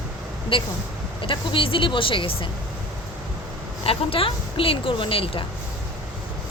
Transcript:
দেখুন, এটা খুব ইজিলি বসে গেছে। এখনটা ক্লিন করবো নেলটা।